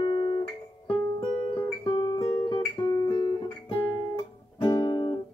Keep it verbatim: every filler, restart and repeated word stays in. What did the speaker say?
(no speech)